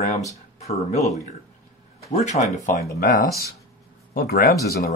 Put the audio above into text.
Grams per milliliter. We're trying to find the mass. Well, grams is in the